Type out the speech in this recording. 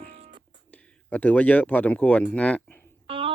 ก็ถือว่าเยอะพอสมควรนะ